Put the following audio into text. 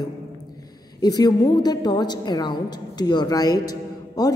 If you move the torch around to your right or